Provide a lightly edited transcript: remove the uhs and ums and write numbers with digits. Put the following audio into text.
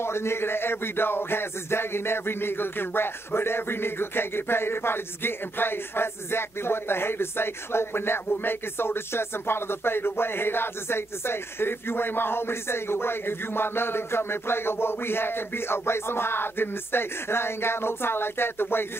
The nigga that every dog has his day, and every nigga can rap, but every nigga can't get paid. They probably just getting played. That's exactly what the haters say. Hoping that will make it so the stress and probably fade away. Hate, I just hate to say that if you ain't my homie, stay away. If you my nut, then come and play. Or what we had can be erased. I'm higher than the state, and I ain't got no time like that to waste.